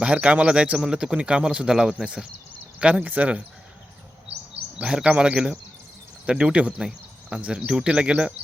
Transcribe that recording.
बाहेर कामाला जायचं म्हणलं तर कोणी कामालासुद्धा लावत नाही सर. कारण की सर, बाहेर कामाला गेलं तर ड्युटी होत नाही आणि जर ड्युटीला गेलं.